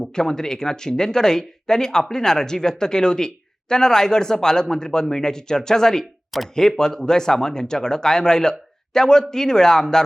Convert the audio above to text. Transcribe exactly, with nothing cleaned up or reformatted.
मुख्यमंत्री एकनाथ शिंदेकडेही त्यांनी आपली नाराजी व्यक्त केली होती. त्यांना रायगडचं पालकमंत्रीपद मिळण्याची चर्चा झाली, पण हे पद उदय सामंत यांच्याकडे कायम राहिलं. त्यामुळे तीन वेळा आमदार.